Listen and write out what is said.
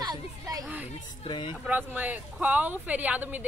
Sabe isso daí. É muito estranho, hein? A próxima é: qual feriado me